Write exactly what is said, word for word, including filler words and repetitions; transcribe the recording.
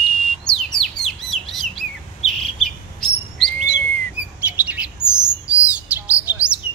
(no speech)